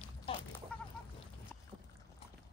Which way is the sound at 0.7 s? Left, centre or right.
Centre.